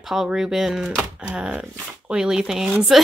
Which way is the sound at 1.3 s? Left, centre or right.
Right.